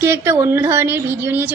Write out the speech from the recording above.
একটা অন্য ধরনের ভিডিও নিয়ে।